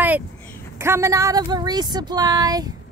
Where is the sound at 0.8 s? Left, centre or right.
Centre.